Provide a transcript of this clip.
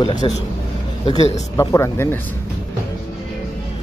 El acceso. Es que va por andenes.